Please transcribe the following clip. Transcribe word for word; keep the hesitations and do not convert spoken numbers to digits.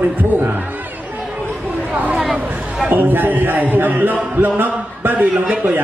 เป็นคู่ โอเค ใช่ใช่ ลองลองลองน้องบ้าบินลองยกตัวอย่าง